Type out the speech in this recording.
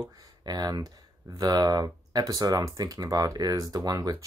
And the episode I'm thinking about is the one with